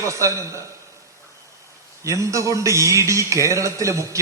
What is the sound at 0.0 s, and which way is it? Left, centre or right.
Speech, right.